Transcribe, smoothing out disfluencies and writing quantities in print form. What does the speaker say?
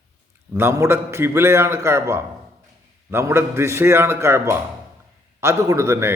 നമ്മുടെ കിബിലയാണ് കഅബ, നമ്മുടെ ദിശയാണ് കഅബ. അതുകൊണ്ട് തന്നെ.